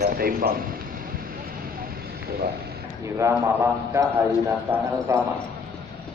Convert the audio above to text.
Seimbang. Coba irama langkah, ayunan tangan sama.